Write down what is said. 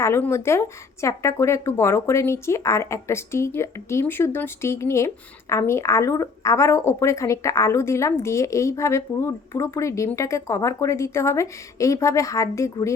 আলুর মধ্যে চ্যাপটা করে একটু বড় করে নিচ্ছি। আর একটা স্টিক, ডিম শুদ্ধ স্টিক নিয়ে আমি আলুর আবারও ওপরে খানিকটা আলু দিলাম, দিয়ে এইভাবে পুরোপুরি ডিমটাকে কভার করে দিতে হবে। এইভাবে হাত দিয়ে ঘুরিয়ে।